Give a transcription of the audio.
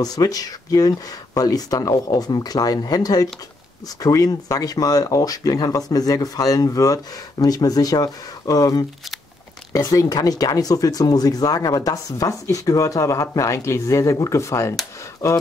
Switch spielen, weil ich es dann auch auf einem kleinen Handheld-Screen, sag ich mal, auch spielen kann, was mir sehr gefallen wird, bin ich mir sicher. Deswegen kann ich gar nicht so viel zur Musik sagen, aber das, was ich gehört habe, hat mir eigentlich sehr, sehr gut gefallen.